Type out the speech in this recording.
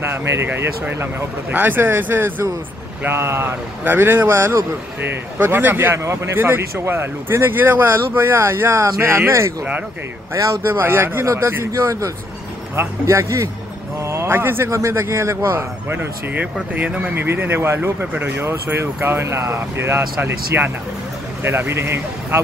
De América, y eso es la mejor protección. Ah, ese es su... Claro. La Virgen de Guadalupe. Sí. Pero me voy a cambiar, me voy a poner Fabricio Guadalupe. Tiene que ir a Guadalupe allá sí, a México. Claro que yo. Allá usted va. Claro, y aquí no está sin Dios entonces. ¿Ah? ¿Y aquí? No. ¿A quién se encomienda aquí en el Ecuador? Ah, bueno, sigue protegiéndome mi Virgen de Guadalupe, pero yo soy educado en la piedad salesiana de la Virgen.